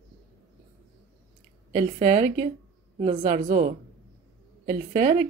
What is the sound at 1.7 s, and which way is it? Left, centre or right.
A woman's voice, right.